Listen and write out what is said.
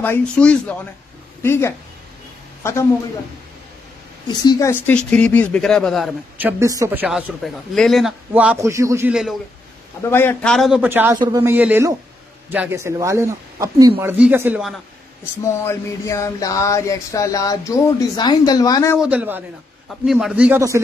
भाई, Suisse lawn है, ठीक है, खत्म हो गई बात। इसी का स्टिच 3 पीस बिक रहा है बाजार में 2650 रुपए का, ले लेना, वो आप खुशी खुशी ले लोगे। अबे भाई 1850 रुपए में ये ले लो, जाके सिलवा लेना, अपनी मर्जी का सिलवाना, small medium large extra large, जो डिजाइन डलवाना है वो डलवा लेना, अपनी मर्जी का तो।